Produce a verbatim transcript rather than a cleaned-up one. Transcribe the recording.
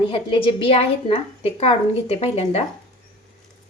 ह्यातले जे बी आहेत ना ते काढून घेते पहिल्यांदा.